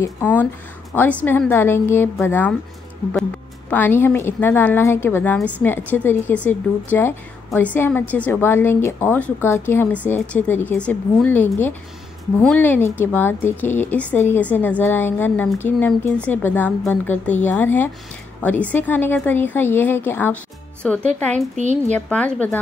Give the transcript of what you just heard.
On और इसमें हम डालेंगे बादाम। पानी हमें इतना डालना है कि बादाम इसमें अच्छे तरीके से डूब जाए और इसे हम अच्छे से उबाल लेंगे और सुखा के हम इसे अच्छे तरीके से भून लेंगे। भून लेने के बाद देखिए ये इस तरीके से नज़र आएगा, नमकीन नमकीन से बादाम बनकर तैयार है। और इसे खाने का तरीक़ा ये है कि आप सोते टाइम 3 या 5 बादाम।